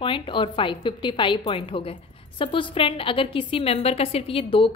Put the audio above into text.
Point और 5, 55 point हो गए। सपोज फ्रेंड अगर किसी मेंबर का सिर्फ ये दो।